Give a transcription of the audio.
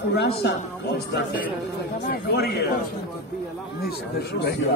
Russia. Konstantin Grigoriev.